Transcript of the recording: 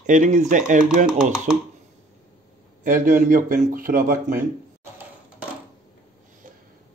Elinizde eldiven olsun. Eldivenim yok benim, kusura bakmayın.